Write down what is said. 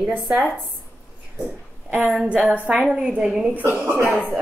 Data sets. And finally, the unique features.